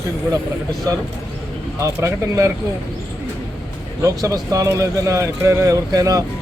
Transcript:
కూడా ప్రకటిస్తారు. ఆ ప్రకటన మేరకు లోక్సభ స్థానంలో ఏదైనా ఎక్కడైనా ఎవరికైనా.